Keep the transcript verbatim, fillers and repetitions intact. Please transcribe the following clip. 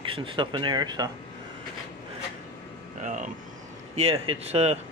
And stuff in there, so um, yeah, it's uh.